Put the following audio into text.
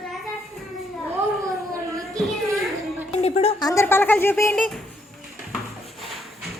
ఇప్పుడు అందరు పలకలు చూపించండి.